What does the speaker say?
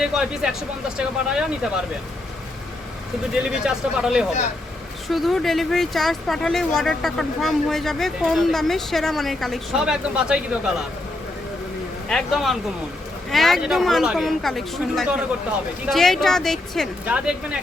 কয় পিস 150 টাকা পাঠাইয়া নিতে পারবেন, শুধু ডেলিভারি চার্জটা পাঠালেই হবে। শুধু ডেলিভারি চার্জ পাঠালে অর্ডারটা কনফার্ম হয়ে যাবে। কম দামে সেরা মানের কালেকশন। সব একদম বাছাইকৃত কালার, একদম আনকমন। একদম uncommon collection। দেখেন। অর্ডার করতে হবে, কি কারণে? যেটা দেখছেন। যা দেখবেন।